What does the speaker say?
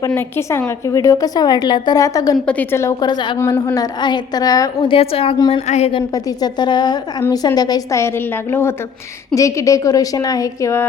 पण नक्की सांगा की व्हिडिओ कसा वाटला. तर आता गणपतीचं लवकरच आगमन होणार आहे, तर उद्याच आगमन आहे गणपतीचं. तर आम्ही संध्याकाळीच तयारीला लागलो होतो, जे की डेकोरेशन आहे किंवा.